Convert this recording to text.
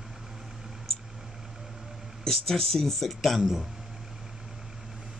Estarse infectando.